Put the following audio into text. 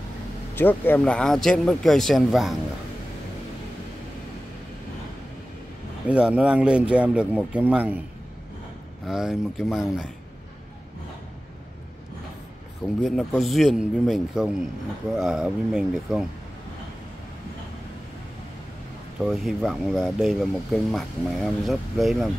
Trước em đã chết mất cây sen vàng rồi. Bây giờ nó đang lên cho em được một cái măng. Đây, một cái măng này. Không biết nó có duyên với mình không, nó có ở với mình được không. Tôi hy vọng là đây là một cây mặc mà em rất lấy làm.